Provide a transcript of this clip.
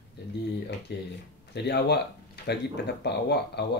Jadi okey. Jadi awak bagi pendapat awak, awak.